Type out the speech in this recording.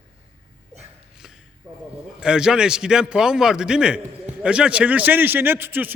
Ercan, eskiden puan vardı değil mi? Ercan, çevirsene işte, ne tutuyorsun?